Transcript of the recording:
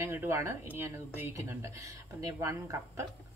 ഇടുവാണ്, ഇനി ഞാനത് ഉപയോഗിക്കുന്നുണ്ട്. അപ്പം 1 കപ്പ്.